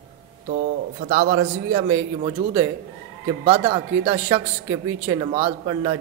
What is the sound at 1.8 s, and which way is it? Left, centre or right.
A woman's voice, centre.